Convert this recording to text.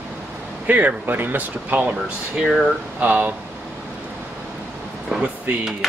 Hey everybody, Mr. Polymers here with the